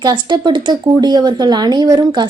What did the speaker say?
கஷ்டப்படுத்தக்கூடியவர்கள் அனைவரும்.